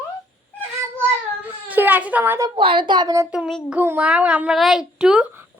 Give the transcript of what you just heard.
ঠিক আছে, তোমার তো পড়াতে হবে না, তুমি ঘুমাও, আমরা একটু।